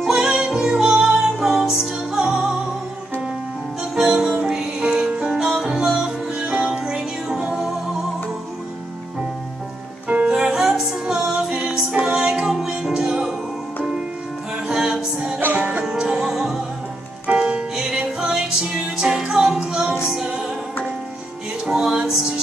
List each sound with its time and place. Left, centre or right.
0.0 s music: centre
3.9 s music: centre
10.3 s music: centre
14.7 s music: centre
15.5 s music: right
15.8 s music: centre
21.6 s music: centre